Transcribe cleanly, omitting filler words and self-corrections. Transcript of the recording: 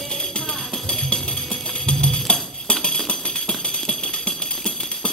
(no speech)